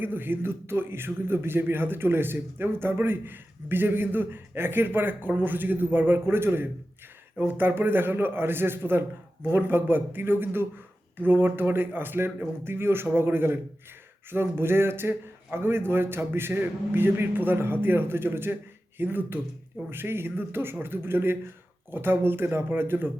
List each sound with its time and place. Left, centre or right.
0.0 s a man's voice: right